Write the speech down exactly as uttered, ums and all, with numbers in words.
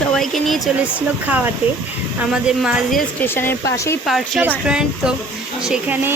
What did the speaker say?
সবাইকে নিয়ে চলে এসেছিলো খাওয়াতে। আমাদের মাঝিয়া স্টেশনের পাশেই পার্ক রেস্টুরেন্ট, তো সেখানে।